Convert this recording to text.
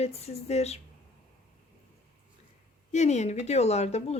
Ücretsizdir. Yeni yeni videolarda buluşmak.